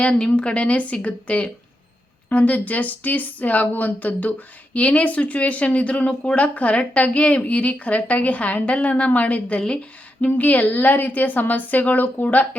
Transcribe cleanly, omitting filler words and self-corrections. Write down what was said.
ನಿಮ್ಮ ಕಡೆನೇ ಸಿಗುತ್ತೆ. ಒಂದು ಜಸ್ಟಿಸ್ ಆಗುವಂಥದ್ದು. ಏನೇ ಸಿಚುವೇಶನ್ ಇದ್ರೂ ಕೂಡ ಕರೆಕ್ಟಾಗಿ ಇರಿ. ಕರೆಕ್ಟಾಗಿ ಹ್ಯಾಂಡಲನ್ನು ಮಾಡಿದ್ದಲ್ಲಿ ನಿಮಗೆ ಎಲ್ಲ ರೀತಿಯ ಸಮಸ್ಯೆಗಳು ಕೂಡ.